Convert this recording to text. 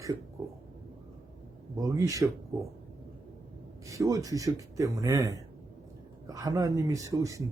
했고 먹이셨고 키워주셨기 때문에 하나님이 세우신.